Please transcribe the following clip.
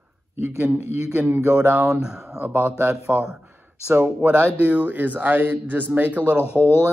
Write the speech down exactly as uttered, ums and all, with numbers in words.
You can, you can go down about that far. So what I do is I just make a little hole.